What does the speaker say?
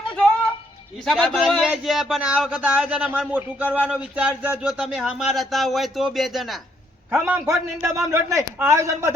છો. હિસાબ જ જોવે. હિસાબ આલીએ છીએ, પણ આ વખત આયોજન અમારે મોટું કરવાનો વિચાર છે. જો તમે હમાર હતા હોય તો બે જણા. ખમામ ખોટ નિંદામામ લોટ નહીં, આયોજન.